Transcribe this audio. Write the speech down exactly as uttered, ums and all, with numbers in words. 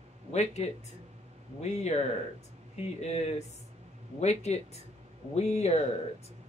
Wicked weird. He is wicked weird.